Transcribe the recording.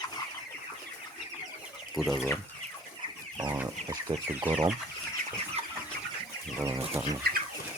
পুরা ঘর। আজকে একটু গরম, গরমের কারণে।